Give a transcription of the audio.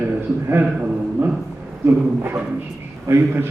Hayatın her alanına dokunmuş oluyorsunuz. Ayın kaçı?